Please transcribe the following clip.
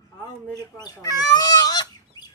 आओ मेरे पास आओ।